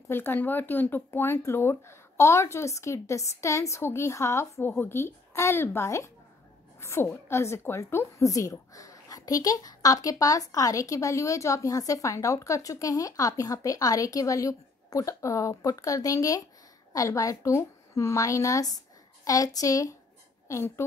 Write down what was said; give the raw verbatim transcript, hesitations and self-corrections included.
Will convert you into point load और जो इसकी डिस्टेंस होगी हाफ, वो होगी L by four is equal to zero। ठीक है, आपके पास आर ए की वैल्यू है जो आप यहाँ से फाइंड आउट कर चुके हैं। आप यहाँ पे आर ए की value put put कर देंगे, L by two minus H A into।